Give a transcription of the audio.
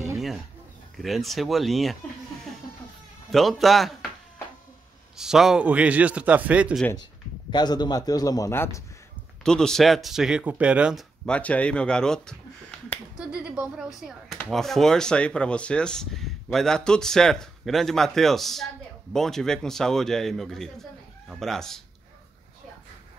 Grande Cebolinha. Então tá. Só o registro tá feito, gente. Casa do Matheus Lamonato. Tudo certo, se recuperando. Bate aí, meu garoto. Tudo de bom para o senhor. Uma força aí para vocês. Vai dar tudo certo. Grande Matheus. Já deu. Bom te ver com saúde aí, meu querido. Você também. Um abraço. Tchau.